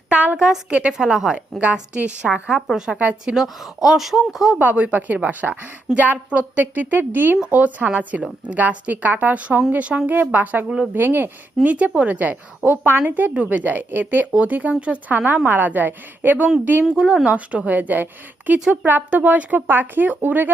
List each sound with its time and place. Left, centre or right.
0.1 s a sound: right
0.3 s a woman's voice: centre
0.7 s a woman's voice: right
0.9 s speech: centre
1.6 s a woman's voice: right
2.7 s speech: centre
4.6 s a woman's voice: right
11.6 s a woman's voice: right
16.9 s speech: centre
17.2 s a woman's voice: right